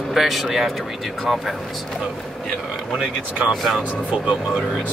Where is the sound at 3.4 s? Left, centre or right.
Centre.